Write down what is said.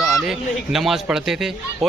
अलैहि नमाज़ पढ़ते थे। और।